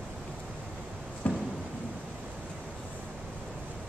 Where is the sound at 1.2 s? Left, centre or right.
Left.